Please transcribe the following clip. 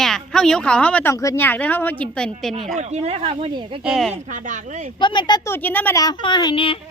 เฮาหิวข้าวเฮาบ่ต้องคิดยากเด้อเฮากินเต็นเต็นนี่ล่ะ กินเลยค่ะมื้อนี้ก็กินขาดากเลย ว่ามันตะตูดกินธรรมดาห่อให้แน่